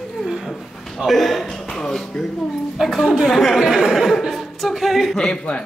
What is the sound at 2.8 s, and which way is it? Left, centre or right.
Speech, centre.